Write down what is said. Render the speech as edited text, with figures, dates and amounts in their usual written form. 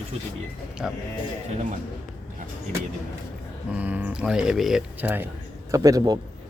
ชุด ABS ครับ ใช้น้ำมันนะครับ ABS เลยนะ อืมอันนี้ ABS ใช่ ก็เป็นระบบ